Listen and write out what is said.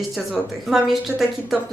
zł. Mam jeszcze taki top.